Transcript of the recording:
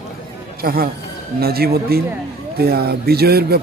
হ্যাঁ, নাজিমুদ্দিন বিজয়ের।